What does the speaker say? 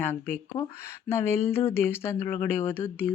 ಆಗಬೇಕು. ನಾವೆಲ್ಲರೂ ದೇವಸ್ಥಾನದೊಳಗಡೆ ಹೋದು.